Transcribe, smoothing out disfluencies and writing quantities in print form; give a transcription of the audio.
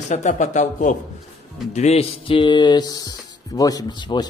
Высота потолков 288